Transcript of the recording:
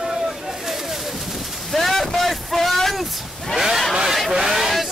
That, my friends,